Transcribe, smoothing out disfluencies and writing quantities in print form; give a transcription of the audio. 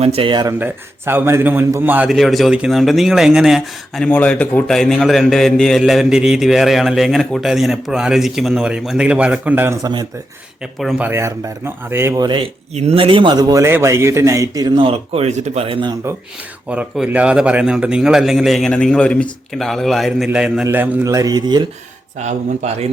ചെയ്യാറുണ്ട്. സാബുമോൻ ഇതിനു മുൻപും ആദിലയോട് ചോദിക്കുന്നുണ്ട്, നിങ്ങളെങ്ങനെ അനുമോളായിട്ട് കൂട്ടായി, നിങ്ങൾ രണ്ടുപേരുടെയും എല്ലാവരുടെയും രീതി വേറെയാണല്ലോ, എങ്ങനെ കൂട്ടായി ഞാൻ എപ്പോഴും ആലോചിക്കുമെന്ന് പറയും. എന്തെങ്കിലും വഴക്കുണ്ടാകുന്ന സമയത്ത് എപ്പോഴും പറയാറുണ്ടായിരുന്നു. അതേപോലെ ഇന്നലെയും അതുപോലെ വൈകിട്ട് നൈറ്റ് ഇരുന്ന് ഉറക്കം ഒഴിച്ചിട്ട് പറയുന്നുണ്ടോ, ഉറക്കമില്ലാതെ പറയുന്നുണ്ട്, നിങ്ങളല്ലെങ്കിൽ എങ്ങനെ നിങ്ങൾ ഒരുമിക്കേണ്ട ആളുകളായിരുന്നില്ല എന്നെല്ലാം എന്നുള്ള രീതിയിൽ സാബുമോൻ പറയുന്നു.